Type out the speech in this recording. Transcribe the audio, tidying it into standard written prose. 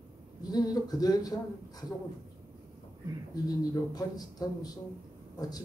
1인 1역 그대로 생활 다 적어줬죠. 1인 1역 바리스타로서 아침.